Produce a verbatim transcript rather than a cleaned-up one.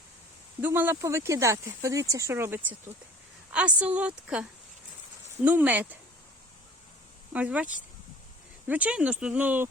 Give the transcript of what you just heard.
Думала повикидати. Подивіться, що робиться тут. А солодка, ну, мед. Ось бачите? Звичайно, ну.